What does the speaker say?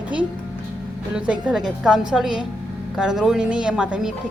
की पिलूचं एक झालं की एक काम चालू आहे, कारण रोहिणी नाही आहे, मग आता मी एकटी.